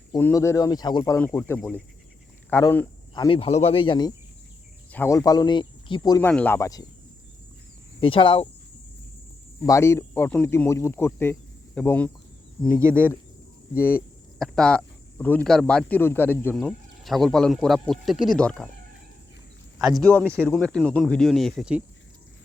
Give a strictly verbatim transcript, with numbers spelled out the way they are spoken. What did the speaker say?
অন্যদেরও আমি ছাগল পালন করতে বলি, কারণ আমি ভালোভাবেই জানি ছাগল পালনে কী পরিমাণ লাভ আছে। এছাড়াও বাড়ির অর্থনীতি মজবুত করতে এবং নিজেদের যে একটা রোজগার, বাড়তি রোজগারের জন্য ছাগল পালন করা প্রত্যেকেরই দরকার। আজকেও আমি সেরকম একটি নতুন ভিডিও নিয়ে এসেছি।